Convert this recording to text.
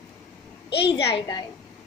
এই জায়গায়।